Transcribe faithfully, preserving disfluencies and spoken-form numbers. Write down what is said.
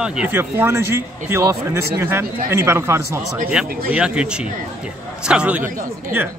Yeah. If you have four energy, Pilaf, and this in your hand, any battle card is not safe. Yep, we are Gucci. Yeah. This card's really good. Yeah.